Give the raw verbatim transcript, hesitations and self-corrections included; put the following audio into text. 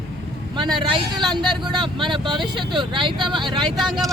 మన రైతులందరూ కూడా మన భవిష్యత్తు రైత రైతాంగం.